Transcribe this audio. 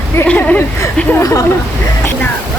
Nak.